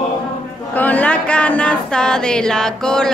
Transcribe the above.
Con la canasta de la cola.